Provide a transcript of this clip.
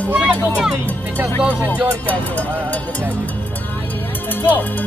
Что так долго стоишь? Ты сейчас должен дерки отжимать. Let's go.